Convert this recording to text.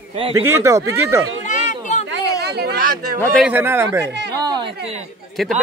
Piquito, Piquito. No te dice nada, hombre. No, este. ¿Qué te